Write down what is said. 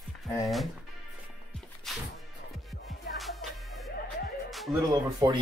And a little over 40